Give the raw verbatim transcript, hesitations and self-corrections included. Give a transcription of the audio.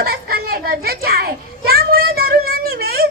अभ्यास करणे गरजेचे आहे. त्यामुळे तरुणांनी वेळीच.